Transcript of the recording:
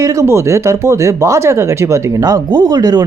இருக்கும்போது தற்போது பாஜக கட்சி பார்த்தீங்கன்னா கூகுள் நிறுவனம்.